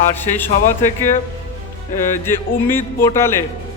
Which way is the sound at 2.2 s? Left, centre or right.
Centre.